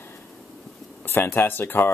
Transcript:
Fantastic card.